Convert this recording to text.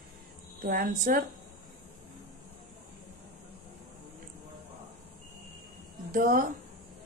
তো answer the.